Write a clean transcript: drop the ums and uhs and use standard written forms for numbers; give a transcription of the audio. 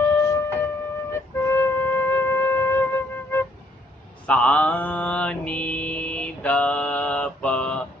सा नी ध प।